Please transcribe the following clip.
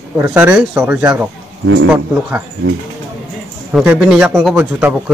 Rwcharwi choroijak rok spot nukha. Hwnkhe bini yakungo bo juta bo.